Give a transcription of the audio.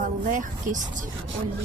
Легкість.